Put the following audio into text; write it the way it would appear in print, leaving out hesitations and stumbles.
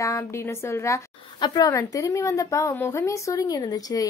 அப்படின்னு சொல்றா. அப்புறம் அவன் திரும்பி வந்தப்ப அவன் முகமே சுருங்கி இருந்துச்சு.